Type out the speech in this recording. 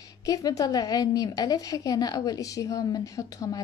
كيف بنطلع عين ميم ألف؟ حكينا أول إشي هون بنحطهم على.